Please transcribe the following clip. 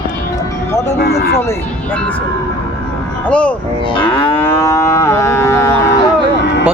কত চলে হ্যালো।